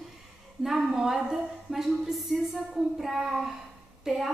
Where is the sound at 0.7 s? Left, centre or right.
Centre.